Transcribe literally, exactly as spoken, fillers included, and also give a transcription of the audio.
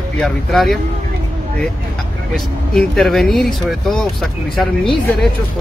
Y arbitraria, eh, pues intervenir y sobre todo obstaculizar mis derechos.